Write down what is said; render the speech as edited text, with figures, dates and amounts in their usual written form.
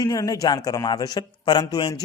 એન્જિનિયરને જાણ કરવામાં આવે છે, પરંતુ.